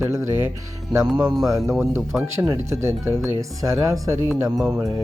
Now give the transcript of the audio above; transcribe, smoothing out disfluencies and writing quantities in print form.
ಹೇಳಿದ್ರೆ, ನಮ್ಮ ಒಂದು ಫಂಕ್ಷನ್ ನಡೀತದೆ ಅಂತ ಹೇಳಿದ್ರೆ ಸರಾಸರಿ ನಮ್ಮ.